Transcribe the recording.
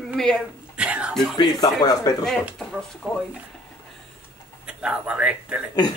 Nyt piittaa pojat Petroskoin. Petroskoin. Älä valehtele.